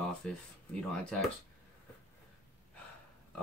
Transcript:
Off if you don't have text.